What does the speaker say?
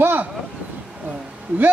Ва.